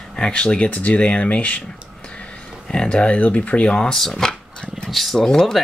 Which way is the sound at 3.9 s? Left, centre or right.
Centre.